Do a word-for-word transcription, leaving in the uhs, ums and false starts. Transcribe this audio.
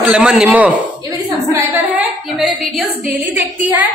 Lemon निमो। ये मेरी सब्सक्राइबर है, ये मेरे वीडियोस डेली देखती है।